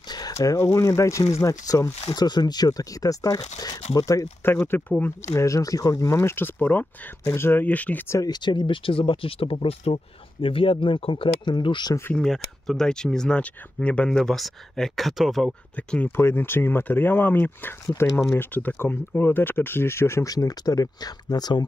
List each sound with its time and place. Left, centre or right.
0.3 s a sound: left
0.6 s speech: left
4.4 s speech: left
5.4 s speech: left
8.3 s speech: left
12.2 s speech: centre
15.7 s speech: centre
16.2 s speech: left
20.2 s speech: left